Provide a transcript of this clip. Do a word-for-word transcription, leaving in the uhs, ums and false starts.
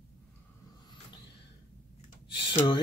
So.